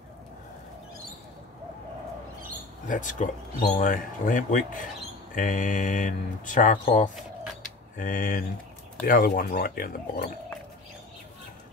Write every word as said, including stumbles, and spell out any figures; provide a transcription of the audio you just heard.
That's got my lamp wick and char cloth, and the other one right down the bottom.